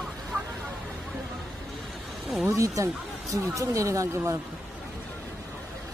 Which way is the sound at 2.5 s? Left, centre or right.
Right.